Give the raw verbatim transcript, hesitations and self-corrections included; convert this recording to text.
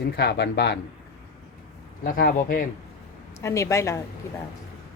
สินค้าบ้านๆราคาบ่แพง อันนี้ใบละกี่บาท?